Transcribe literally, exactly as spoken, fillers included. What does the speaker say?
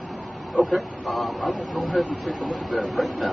Okay, um, I will go ahead and take a look at that right now.